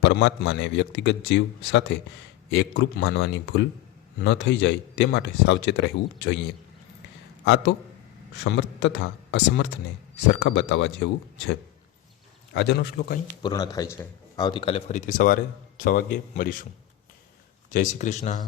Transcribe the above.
પરમાત્માને વ્યક્તિગત જીવ સાથે એકરૂપ માનવાની ભૂલ ન થઈ જાય તે માટે સાવચેત રહેવું જોઈએ. આ તો સમર્થ તથા અસમર્થને સરખા બતાવવા જેવું છે. આજનો શ્લોક અહીં પૂર્ણ થાય છે. આવતીકાલે ફરીથી સવારે 6 વાગ્યે મળીશું. જય શ્રી કૃષ્ણ.